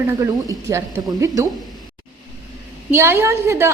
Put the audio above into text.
ಪ್ರಕರಣಗಳು ಇತ್ಯರ್ಥಗೊಂಡಿದ್ದು, ನ್ಯಾಯಾಲಯದ.